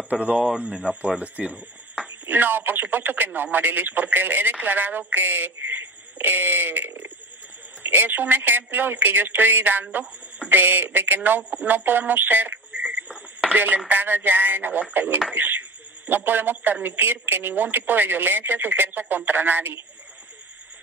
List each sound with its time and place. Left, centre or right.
0.1 s speech: right
2.0 s speech: right
12.7 s frog: right
13.1 s a sound: centre
13.8 s speech: right